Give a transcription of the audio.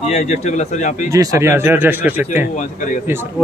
ये एडजस्टेबल है सर यहाँ पे। जी सर, यहाँ से एडजस्ट कर सकते हैं। वो वहाँ से करेगा। जी सर।